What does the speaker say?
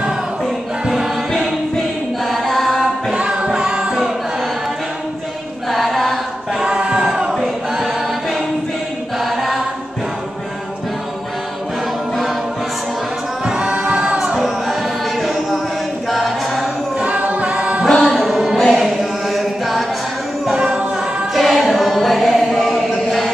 Bing, bing, bing, bing, ba-da, bing, bing, bing, bing, bing, ba-da, bing, bing, bing, bing, ba-da, bing, bing, bing, bing, bing, bing. Sometimes I feel I've got to run away. I've got to get away.